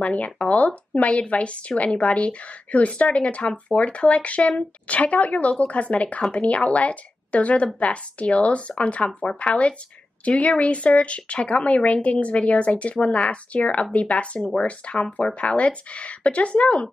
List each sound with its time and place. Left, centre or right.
0.0 s speech: left